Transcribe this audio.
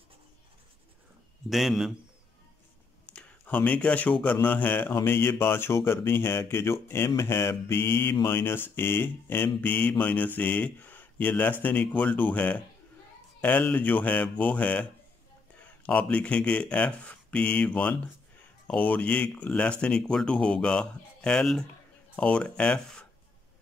Then हमें क्या show करना है? हमें ये बात शो करनी है कि जो m है b minus a, m b minus a, ये less than equal to है, L जो है वो है, आप लिखेंगे FP1 और ये less than equal to होगा L और F।